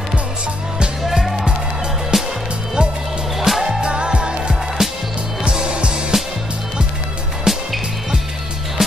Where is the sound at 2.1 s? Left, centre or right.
Centre.